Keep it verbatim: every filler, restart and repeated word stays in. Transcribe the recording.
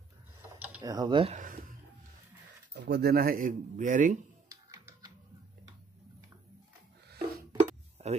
हो गया। आपको देना है एक बेयरिंग। अभी।